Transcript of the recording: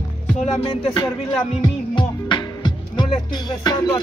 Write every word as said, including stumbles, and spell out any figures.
Solamente servirle a mí mismo. No le estoy rezando a